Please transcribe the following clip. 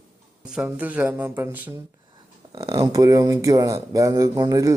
സംസ്ഥാനത്ത് ക്ഷേമ പെൻഷൻ പുരോഗമിക്കുകയാണ്. ബാങ്ക് അക്കൗണ്ടിൽ.